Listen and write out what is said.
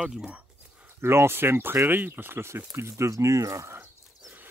Du moins. L'ancienne prairie, parce que c'est plus devenu.